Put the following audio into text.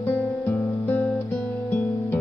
(no speech)